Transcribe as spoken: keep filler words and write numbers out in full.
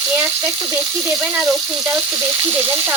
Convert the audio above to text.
পেঁয়াজটা একটু বেশি দেবেন আর রসুনটাও একটু বেশি দেবেন।